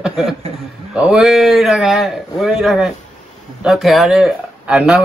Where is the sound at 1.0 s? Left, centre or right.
Centre.